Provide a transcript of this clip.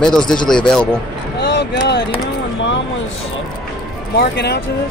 Made those digitally available. Oh god, you remember when Mom was marking out to this?